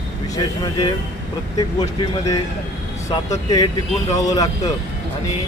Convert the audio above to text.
विशेष म्हणजे प्रत्येक गोष्टीमध्ये सातत्य हे टिकून राहावं लागतं आणि.